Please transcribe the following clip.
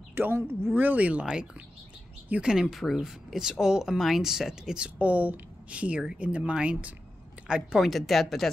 don't really like, you can improve. It's all a mindset. It's all here in the mind. I pointed that, but that's